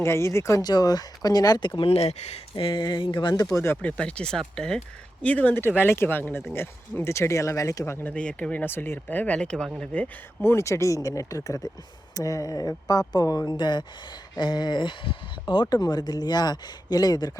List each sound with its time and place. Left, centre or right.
0.0 s speech: left
0.6 s speech: left
2.8 s speech: left
3.8 s speech: centre
5.2 s speech: left
8.0 s speech: centre
8.6 s speech: left
10.4 s speech: left
15.7 s speech: left